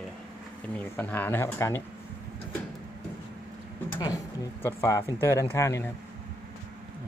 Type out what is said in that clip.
จะมีปัญหานะครับอาการนี้ นี่กดฝาฟิลเตอร์ด้านข้างนี้นะครับ